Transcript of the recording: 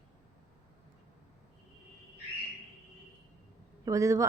এবার দিয়ে দেবো।